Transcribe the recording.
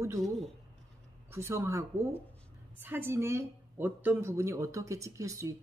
모두 구성하고 사진의 어떤 부분이 어떻게 찍힐 수